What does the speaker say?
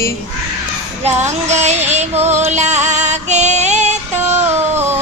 રંગ એવો લાગે તો.